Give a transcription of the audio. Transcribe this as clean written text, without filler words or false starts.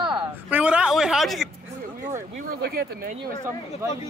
Wait, what? Wait, how'd you get? We were looking at the menu and some lady.